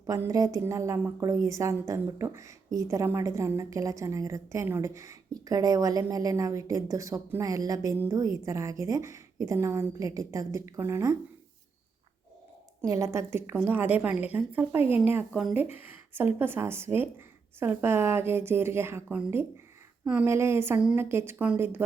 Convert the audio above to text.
ಅಂದರೆ ತಿನ್ನಲ್ಲ ಮಕ್ಕಳು ಈಸ ಅಂತಂದ್ಬಿಟ್ಟು ಈ ಥರ ಮಾಡಿದರೆ ಅನ್ನಕ್ಕೆಲ್ಲ ಚೆನ್ನಾಗಿರುತ್ತೆ ನೋಡಿ. ಈ ಕಡೆ ಒಲೆ ಮೇಲೆ ನಾವು ಇಟ್ಟಿದ್ದು ಸೊಪ್ಪನ್ನ ಎಲ್ಲ ಬೆಂದು ಈ ಥರ ಆಗಿದೆ. ಇದನ್ನು ಒಂದು ಪ್ಲೇಟಿಗೆ ತೆಗ್ದಿಟ್ಕೊಳ್ಳೋಣ. ಎಲ್ಲ ತೆಗ್ದಿಟ್ಕೊಂಡು ಅದೇ ಬಾಣಲಿಗೆ ಒಂದು ಸ್ವಲ್ಪ ಎಣ್ಣೆ ಹಾಕ್ಕೊಂಡು ಸ್ವಲ್ಪ ಸಾಸಿವೆ, ಸ್ವಲ್ಪ ಹಾಗೆ ಜೀರಿಗೆ ಹಾಕ್ಕೊಂಡು ಆಮೇಲೆ ಸಣ್ಣಕ್ಕೆ ಹೆಚ್ಕೊಂಡಿದ್ವಲ್ಲ.